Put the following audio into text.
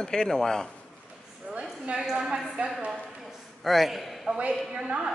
Paid in a while. Really? No, you're on my schedule. All right. Oh, wait, you're not.